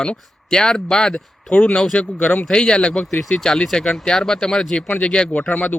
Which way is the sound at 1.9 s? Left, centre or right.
Left.